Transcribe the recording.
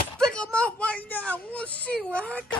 Stick them up right now. We'll see what happens.